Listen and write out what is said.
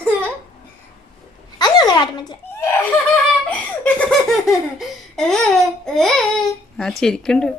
അങ്ങനെ കാട്ടാൻ പറ്റില്ല. ആ ചിരിക്കുന്നുണ്ട്.